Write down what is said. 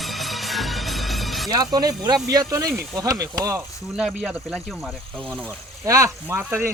બિયા તો નહીં ભૂરા, બિયા તો નહીં. મેકો હા મેકો. સુના બિયા તો પેલા કેવું મારે? ભગવાન વાર. હા, માતાજી.